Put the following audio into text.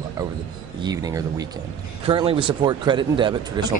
over the evening or the weekend. Currently, we support credit and debit, traditional.